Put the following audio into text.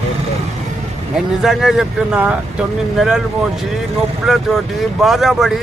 నేను నిజంగా చెప్తున్నా, 9 నెలలు మోసి నొప్పులతోటి బాధపడి.